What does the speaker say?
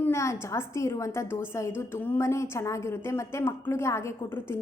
ಜಾಸ್ತಿ ಇರುವಂಥ ದೋಸೆ ಇದು ತುಂಬಾ ಚೆನ್ನಾಗಿರುತ್ತೆ. ಮತ್ತು ಮಕ್ಕಳಿಗೆ ಹಾಗೆ ಕೊಟ್ಟರು.